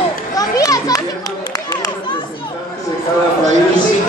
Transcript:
Confía, socio, confía. Representante de cada país.